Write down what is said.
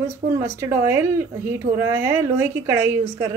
Spoon mustard oil heat हो रहा है। लोहे की कढ़ाई यूज़ कर।